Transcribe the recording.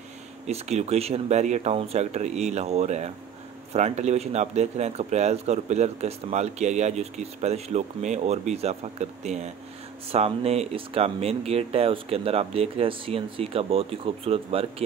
इसकी लोकेशन बहरिया town sector ई लाहौर है। Front elevation आप देख रहे हैं, कपरेल्स का और पिलर का इस्तेमाल किया गया जो इसकी स्पेनिश लुक में और भी इजाफा करते हैं। सामने इसका मेन गेट है, उसके अंदर आप देख रहे हैं CNC का बहुत ही खूबसूरत वर्क।